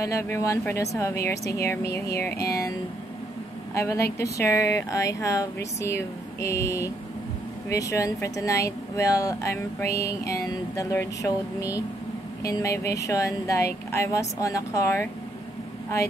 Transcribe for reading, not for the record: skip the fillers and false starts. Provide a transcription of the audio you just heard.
Hello everyone, for those who have ears to hear me here, and I would like to share I have received a vision for tonight. Well, I'm praying and the Lord showed me in my vision like I was on a car. I